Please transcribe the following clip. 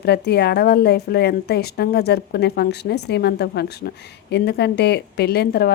ప్రతి ఆడవాళ్ళ లైఫ్లో ఎంత ఇష్టంగా జరుపుకునే ఫంక్షనే శ్రీమంతం ఫంక్షన్. ఎందుకంటే పెళ్ళైన తర్వాత.